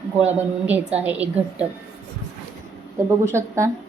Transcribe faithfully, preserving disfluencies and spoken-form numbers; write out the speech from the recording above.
गोळा बनवून घ्यायचा आहे एक घट्ट. तर बघू शकता.